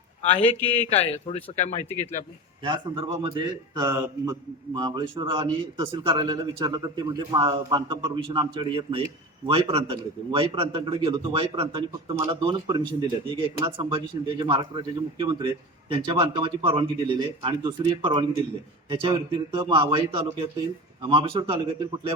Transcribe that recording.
आहे की काय, थोडीसं काय माहिती घेतली आपण? या संदर्भामध्ये महाबळेश्वर आणि तहसील कार्यालयाला विचारलं तर ते म्हणजे बांधकाम परमिशन आमच्याकडे येत नाही, वाई प्रांताकडे येते. वाई प्रांताकडे गेलो तर वाई प्रांताने फक्त मला दोनच परमिशन दिले आहेत. एक एकनाथ संभाजी शिंदे जे महाराष्ट्र राज्याचे मुख्यमंत्री आहेत त्यांच्या बांधकामाची परवानगी दिलेली आहे आणि दुसरी एक परवानगी दिलेली आहे. ह्याच्या व्यतिरिक्त वाई तालुक्यातील, महाबळेश्वर तालुक्यातील कुठल्या